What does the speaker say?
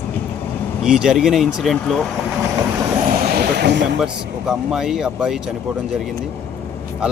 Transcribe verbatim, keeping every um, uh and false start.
ఈ జరిగిన ఇన్సిడెంట్లో ఒక టూ మెంబర్స్, ఒక అమ్మాయి, అబ్బాయి చనిపోవడం జరిగింది.